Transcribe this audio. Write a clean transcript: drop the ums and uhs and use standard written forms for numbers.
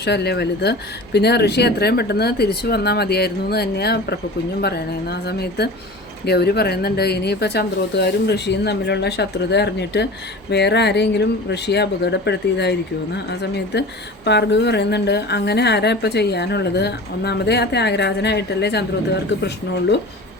അല്ലേ വലുത്. പിന്നെ ഋഷി എത്രയും പെട്ടെന്ന് തിരിച്ചു വന്നാൽ മതിയായിരുന്നു എന്ന് തന്നെയാണ് പ്രഭക്കുഞ്ഞും പറയണേന്ന്. ആ സമയത്ത് ഗൗരി പറയുന്നുണ്ട്, ഇനിയിപ്പോൾ ചന്ദ്രോത്തുകാരും ഋഷിയും തമ്മിലുള്ള ശത്രുത അറിഞ്ഞിട്ട് വേറെ ആരെങ്കിലും ഋഷിയെ അപകടപ്പെടുത്തിയതായിരിക്കുമെന്ന്. ആ സമയത്ത് ഭാർഗവി പറയുന്നുണ്ട്, അങ്ങനെ ആരാ ഇപ്പോൾ ചെയ്യാനുള്ളത്? ഒന്നാമതേ ആ ത്യാഗരാജനായിട്ടല്ലേ ചന്ദ്രോത്തുകാർക്ക് പ്രശ്നമുള്ളൂ.